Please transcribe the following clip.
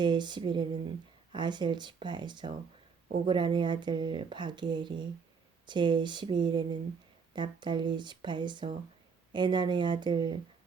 제10일에는 아셀 지파에서 오그란의 아들 바기엘이, 제12일에는 납달리 지파에서 에난의 아들